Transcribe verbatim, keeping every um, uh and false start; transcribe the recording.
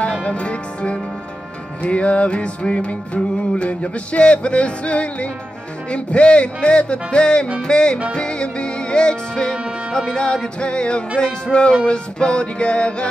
Blixen. Her i swimmingpoolen. Jeg vil chefernes yndling. En pæn netterdame med en B M W X fem og min Audi tre og Range Rover Sport i garage.